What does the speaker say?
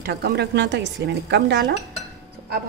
मीठा कम रखना था इसलिए मैंने कम डाला। तो अब।